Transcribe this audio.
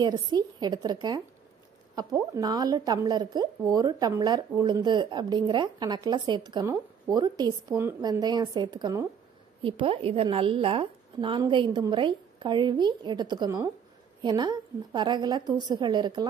அரிசி எடுத்திருக்கேன். அப்போது 4 டம்ளருக்கு 1 டம்ளர் உளுந்து அப்படிங்கிற கணக்கில் சேர்த்துக்கணும். 1 டீஸ்பூன் வெந்தயம் சேர்த்துக்கணும். இப்போ இதை நல்லா 4-5 முறை கழுவி எடுத்துக்கணும். ஏன்னா வரகில் தூசுகள் இருக்கலாம்.